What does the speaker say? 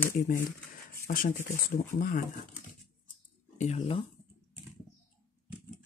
الإيميل عشان تتواصلوا معنا. يلا.